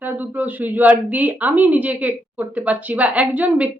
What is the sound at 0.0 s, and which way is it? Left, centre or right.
A woman's voice, right.